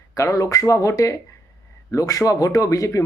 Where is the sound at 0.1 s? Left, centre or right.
Left.